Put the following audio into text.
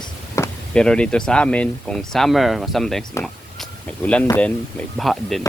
Pero dito sa amin, kung summer, sometimes may ulan din, may baha din.